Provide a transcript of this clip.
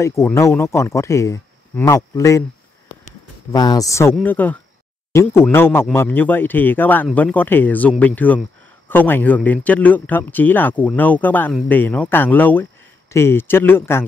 Củ nâu nó còn có thể mọc lên và sống nữa cơ. Những củ nâu mọc mầm như vậy thì các bạn vẫn có thể dùng bình thường, không ảnh hưởng đến chất lượng. Thậm chí là củ nâu các bạn để nó càng lâu ấy thì chất lượng càng.